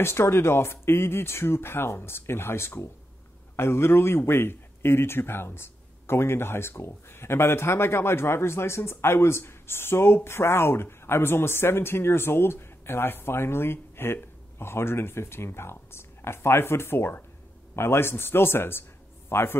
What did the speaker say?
I started off 82 pounds in high school. I literally weighed 82 pounds going into high school. And by the time I got my driver's license, I was so proud. I was almost 17 years old, and I finally hit 115 pounds at 5'4". My license still says 5 foot.